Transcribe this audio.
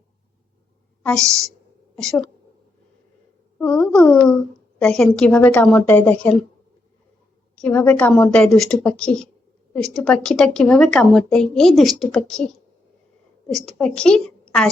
আসো। ও দেখেন কিভাবে কামড় দেয়, দেখেন কিভাবে কামড় দেয় দুষ্টু পাখি। দুষ্টু পাখিটা কিভাবে কামড় দেয়। এই দুষ্টু পাখি, দুষ্টু পাখি।